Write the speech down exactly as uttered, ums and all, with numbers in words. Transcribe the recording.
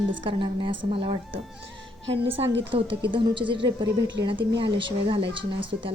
बंदच करणार नाही असं मला वाटतं. ह्यांनी सांगितलं होतं की धनुची जी ड्रेपरी भेटली ना, ती मी आल्याशिवाय घालायची नाही, सो त्याला.